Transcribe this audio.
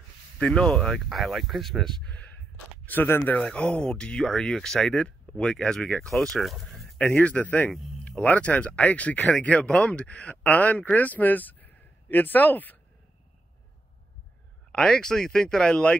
They know, like, I like Christmas. So then they're like, oh, are you excited? Like, as we get closer. And here's the thing. A lot of times I actually kind of get bummed on Christmas itself. I actually think that I like